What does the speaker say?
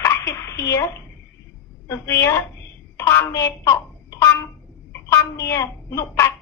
បហិទ្ធាវាធម្មេតុធម្មានុប